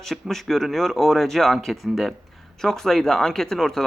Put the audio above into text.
Çıkmış görünüyor ORC anketinde. Çok sayıda anketin ortalaması.